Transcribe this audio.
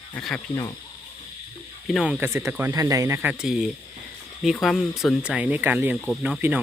นะคะพี่น้อง พี่น้องเกษตรกรท่านใดนะคะที่ มีความสนใจในการเลี้ยงกบเนาะพี่น้อง